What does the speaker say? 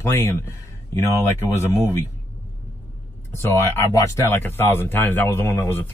Playing, you know, like it was a movie. So I watched that like 1,000 times. That was the one that was a